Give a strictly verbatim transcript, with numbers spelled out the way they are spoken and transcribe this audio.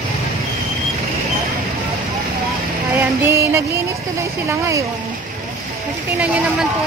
Ayan, di naglinis tuloy sila ngayon. Kasi tingnan nyo naman po.